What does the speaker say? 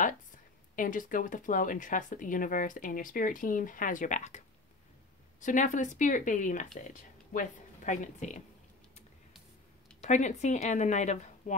Buts, and just go with the flow and trust that the universe and your spirit team has your back. So now for the spirit baby message with pregnancy. Pregnancy and the Knight of